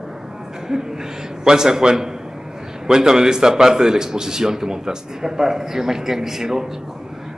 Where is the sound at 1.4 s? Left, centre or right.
Right.